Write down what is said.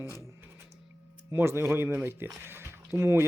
Можна його і не знайти. Тому